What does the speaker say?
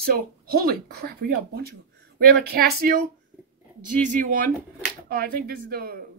So, holy crap, we got a bunch of them. We have a Casio GZ1. I think this is the